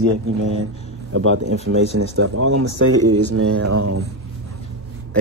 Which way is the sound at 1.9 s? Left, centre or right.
Right.